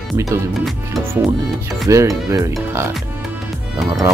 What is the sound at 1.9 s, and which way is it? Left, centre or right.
Speech, centre.